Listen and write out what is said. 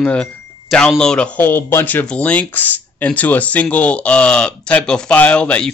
To download a whole bunch of links into a single type of file that you